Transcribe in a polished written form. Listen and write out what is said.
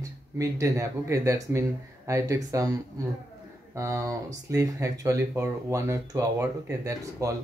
Midday nap. Okay, that's mean I take some sleep actually for 1 or 2 hours. Okay, that's called.